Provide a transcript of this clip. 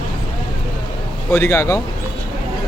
ওইদিকে আগাও।